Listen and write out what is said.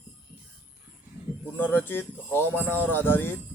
पुनर्रचित हवामानावर आधारित.